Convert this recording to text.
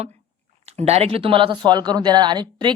Directly तुम्हाला असं solve करून देणार आणि ट्रिक.